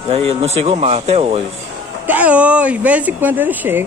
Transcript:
E aí, ele não chegou mais até hoje? Até hoje, de vez em quando ele chega.